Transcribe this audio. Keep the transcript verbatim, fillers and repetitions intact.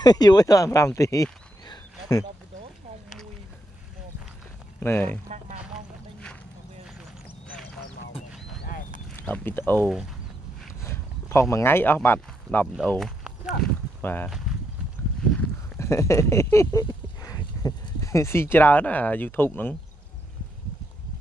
យូរទៅប្រាំនាទីហ្នឹងហើយដប់វីដេអូផុសមួយថ្ងៃអស់បាត់ដប់វីដេអូបាទស៊ីច្រើនណា YouTube ហ្នឹង។